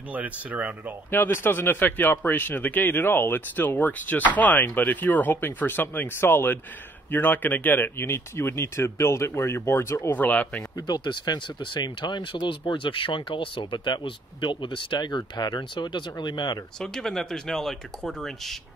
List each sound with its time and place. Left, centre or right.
0.1 s speech: right
1.1 s speech: left
10.1 s speech: left
10.8 s speech: left
14.5 s speech: left
16.8 s speech: centre